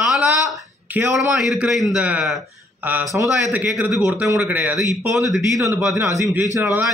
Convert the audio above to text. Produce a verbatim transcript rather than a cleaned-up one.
நாளாக கேவலமாக இருக்கிற இந்த சமுதாயத்தை கேட்கறதுக்கு ஒருத்தன் கூட கிடையாது. இப்போ வந்து திடீர்னு வந்து பார்த்தீங்கன்னா அசீம் ஜெயிச்சனால தான்.